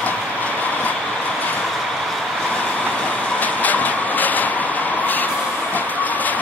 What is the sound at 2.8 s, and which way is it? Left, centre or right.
Vehicle, left.